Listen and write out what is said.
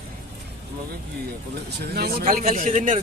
লগে কি? খালি খালি সেদিন।